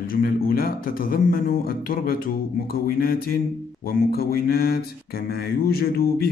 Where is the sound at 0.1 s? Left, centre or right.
Left.